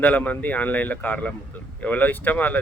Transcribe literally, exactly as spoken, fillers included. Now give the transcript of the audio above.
వందల మంది ఆన్లైన్లో కార్లు అమ్ముతారు. ఎవరో ఇష్టం వాళ్ళ.